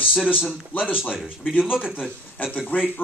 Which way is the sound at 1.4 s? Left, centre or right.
Left.